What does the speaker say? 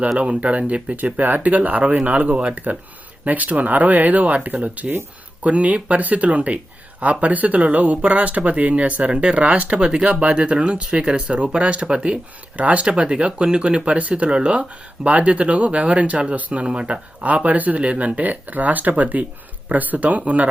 హోదాలో ఉంటాడని చెప్పే article 64వ article. Next one 65వ article వచ్చి కొన్ని పరిస్థితులు ఉంటాయి. ఆ పరిస్థితులలో ఉపరాష్ట్రపతి ఏం చేస్తారంటే రాష్ట్రపతిగా బాధ్యతలను స్వీకరిస్తారు. ఉపరాష్ట్రపతి రాష్ట్రపతిగా కొన్ని కొన్ని పరిస్థితులలో బాధ్యతలు వ్యవహరించాల్సి వస్తుందన్నమాట. ఆ పరిస్థితులు ఏంటంటే రాష్ట్రపతి ప్రస్తుతం ఉన్న